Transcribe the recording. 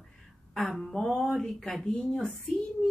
Amor y cariño sin